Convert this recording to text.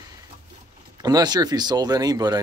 I'm not sure if he sold any, but I